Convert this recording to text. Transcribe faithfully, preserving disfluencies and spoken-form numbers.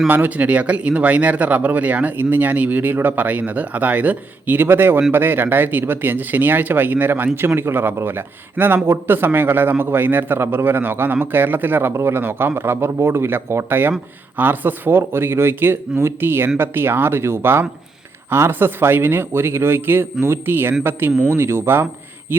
മനോജ് നെടിയാക്കൽ. ഇന്ന് വൈകുന്നേരത്തെ റബ്ബർ വിലയാണ് ഇന്ന് ഞാൻ ഈ വീഡിയോയിലൂടെ പറയുന്നത്. അതായത് ഇരുപത് ഒൻപത് രണ്ടായിരത്തി ഇരുപത്തിയഞ്ച് ശനിയാഴ്ച വൈകുന്നേരം അഞ്ച് മണിക്കുള്ള റബ്ബർ വില. എന്നാൽ നമുക്ക് ഒട്ടും സമയം കളയാതെ നമുക്ക് വൈകുന്നേരത്തെ റബ്ബർ വില നോക്കാം. നമുക്ക് കേരളത്തിലെ റബ്ബർ വില നോക്കാം. റബ്ബർ ബോർഡ് വില Kottayam R S S four ഒരു കിലോയ്ക്ക് നൂറ്റി എൺപത്തി ആറ് രൂപ. R S S ഫൈവിന് ഒരു കിലോയ്ക്ക് നൂറ്റി എൺപത്തി മൂന്ന് രൂപ.